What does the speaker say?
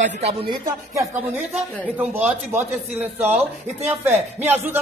Vai ficar bonita? Quer ficar bonita? Então bote esse lençol e tenha fé. Me ajuda.